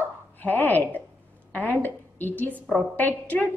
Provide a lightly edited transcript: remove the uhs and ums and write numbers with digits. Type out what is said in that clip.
head, and it is protected.